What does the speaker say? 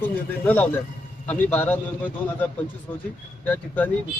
निर्णय न लावल्यास आम्ही 12 नोव्हेंबर 2025 रोजी या ठिकाणी.